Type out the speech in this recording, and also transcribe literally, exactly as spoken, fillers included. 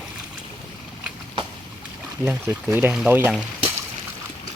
Lên chỉ cứ đây đối dần.